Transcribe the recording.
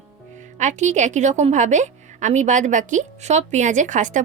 আর ঠিক একই রকমভাবে আমি বাদ বাকি সব পেঁয়াজের খাস্তা।